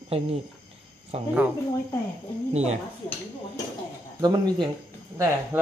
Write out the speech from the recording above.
ไอ้นี่ ฝั่งนี้ แล้วมันเป็นรอยแตกไอ้นี่ นี่ไง บอกว่าเสียงนี่บอกว่าที่มันแตกอะ แล้วมันมีเสียงแต่